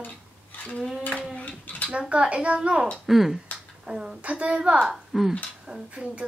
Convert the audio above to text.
なんか枝の、例えば、プリント。